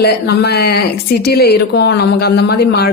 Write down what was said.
நம்ம சிட்டில இருக்கோம், நமக்கு அந்த மாதிரி.